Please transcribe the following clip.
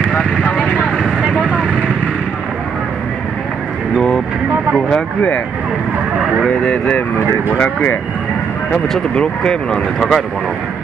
500円。これで全部で500円。やっぱちょっとブロック M なんで高いのかな。